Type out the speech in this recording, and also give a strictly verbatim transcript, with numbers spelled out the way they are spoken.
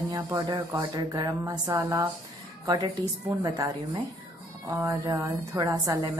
धनिया powder, quarter गरम मसाला, quarter teaspoon बता रही हूँ मैं, और थोड़ा सा लेमन।